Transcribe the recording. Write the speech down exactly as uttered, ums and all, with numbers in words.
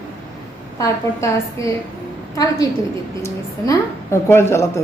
তারপর তো আজকে কালকেই তো ঈদের দিন গেছে না? কয়েল জ্বালাতে।